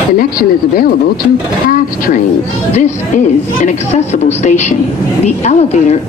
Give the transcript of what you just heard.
Connection is available to PATH trains. This is an accessible station. The elevator